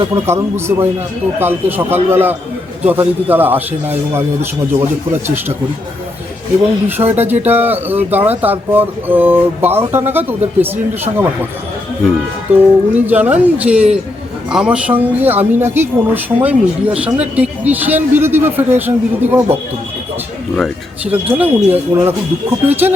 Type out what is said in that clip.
কোনো কারণ বুঝতে পারি না। তো কালকে সকালবেলা যথারীতি তারা আসে না এবং আমি ওদের সঙ্গে যোগাযোগ করার চেষ্টা করি এবং বিষয়টা যেটা দাঁড়ায়, তারপর 12টা নাগাদ ওদের প্রেসিডেন্টের সঙ্গে আমার কথা হয়। তো উনি জানান যে আমার সঙ্গে আমি নাকি কোনো সময় মিডিয়ার সামনে টেকনিশিয়ান বিরোধী বা ফেডারেশন বিরোধী কোনো বক্তব্য রেখেছি। সেটার জন্য ওনারা খুব দুঃখ পেয়েছেন।